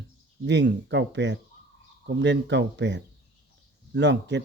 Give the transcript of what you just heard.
วิ่ง 98 กลมเด่น 98 รอง